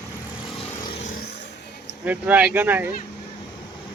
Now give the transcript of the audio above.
हे ड्रॅगन आहे.